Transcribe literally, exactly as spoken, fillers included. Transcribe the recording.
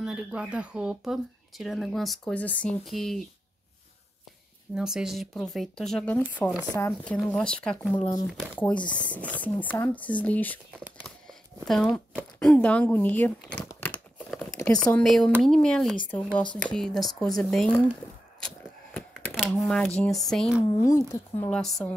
Ali o guarda-roupa, tirando algumas coisas assim que não seja de proveito, tô jogando fora, sabe? Porque eu não gosto de ficar acumulando coisas assim, sabe? Esses lixos. Então, dá uma agonia. Eu sou meio minimalista, eu gosto de, das coisas bem arrumadinhas, sem muita acumulação.